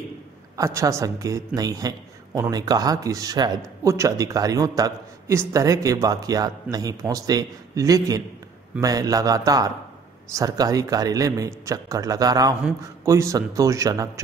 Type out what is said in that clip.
अच्छा संकेत नहीं है। उन्होंने कहा कि शायद उच्च अधिकारियों तक इस तरह के वाकयात नहीं पहुंचते, लेकिन मैं लगातार सरकारी कार्यालय में चक्कर लगा रहा हूं, कोई संतोषजनक।